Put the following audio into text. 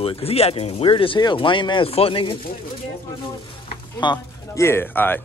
Cause he acting weird as hell, lame ass fuck nigga. Huh? Yeah, all right.